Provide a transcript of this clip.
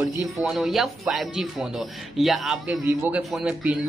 4G phone हो या 5G phone हो, या आपके वीवो के फ़ोन में पिन।